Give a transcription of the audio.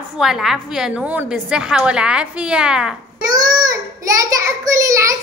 العفو يا نون، بالصحة والعافية. نون لا تأكل.